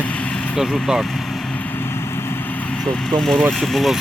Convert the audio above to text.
Скажу так, що в тому році було.